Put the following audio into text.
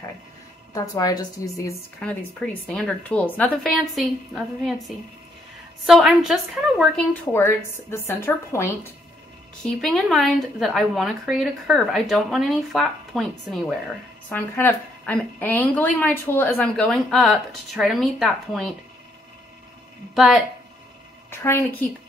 Okay, that's why I just use these kind of these pretty standard tools. Nothing fancy, nothing fancy. So I'm just kind of working towards the center point, keeping in mind that I want to create a curve. I don't want any flat points anywhere. So I'm angling my tool as I'm going up to try to meet that point, but trying to keep